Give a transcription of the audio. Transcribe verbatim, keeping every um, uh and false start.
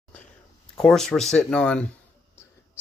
Of course, we're sitting on